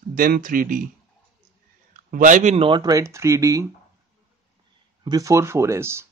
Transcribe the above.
then 3d. Why we not write 3d before 4s?